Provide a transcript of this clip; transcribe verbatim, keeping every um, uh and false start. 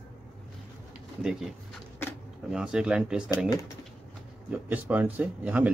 देखिए अब यहाँ से एक लाइन ट्रेस करेंगे जो इस पॉइंट से यहाँ मिल।